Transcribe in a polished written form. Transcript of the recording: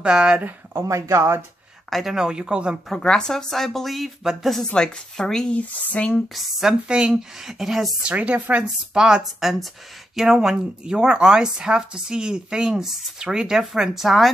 Bad. Oh my God. I don't know, you call them progressives, I believe, but this is like 3 sync something. It has three different spots, and you know, when your eyes have to see things three different times,